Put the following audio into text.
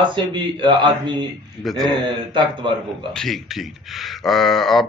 से भी आदमी ताकतवर होगा। ठीक ठीक। आप।